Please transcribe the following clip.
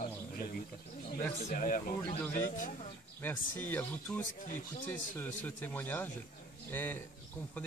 La vie. Merci beaucoup Ludovic. Merci à vous tous qui écoutez ce témoignage. Et comprenez.